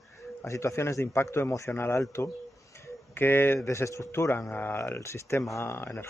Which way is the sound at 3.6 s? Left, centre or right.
Left.